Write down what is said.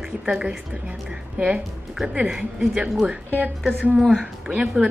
Kita guys ternyata ya, ikuti deh jejak gue ya. Kita semua punya kulit.